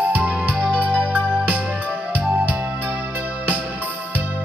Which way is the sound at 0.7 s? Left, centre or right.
Left.